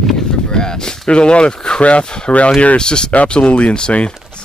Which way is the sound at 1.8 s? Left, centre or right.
Left.